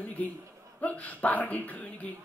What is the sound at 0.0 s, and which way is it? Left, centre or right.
Chuckle, left.